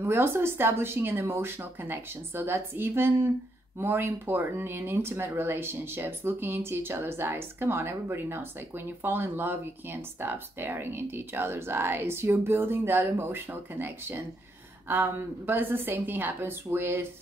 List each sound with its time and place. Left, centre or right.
0.0 s speech: right